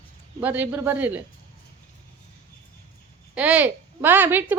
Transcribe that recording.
ಬರ್ರಿ, ಇಬ್ರು ಬರ್ರಿ ಇಲ್ಲಿ. ಏಯ್ ಬಾ, ಬೀಳ್ತಿ.